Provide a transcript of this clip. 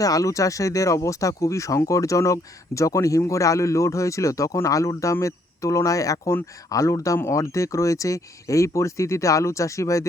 আলু চাষিদের অবস্থা খুবই সংকটজনক। যখন হিমঘরে আলু লোড হয়েছিল তখন আলুর দামের তুলনায় এখন আলুর দাম অর্ধেক রয়েছে। এই পরিস্থিতিতে আলু চাষি ভাইদের।